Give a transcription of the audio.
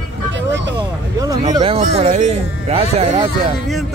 Mucho gusto. Nos vemos por ahí. Gracias, gracias.